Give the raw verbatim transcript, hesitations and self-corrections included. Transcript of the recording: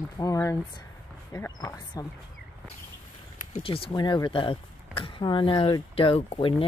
Barns. They're awesome. We just went over the Cano do Guiné.